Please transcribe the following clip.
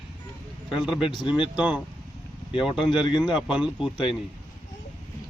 Filter beds నిమిత్తం ఇవ్వటం జరిగింది. ఆ పనులు పూర్తయినాయి.